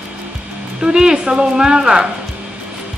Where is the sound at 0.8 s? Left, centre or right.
Centre.